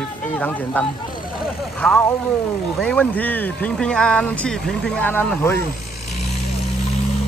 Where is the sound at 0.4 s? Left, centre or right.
Centre.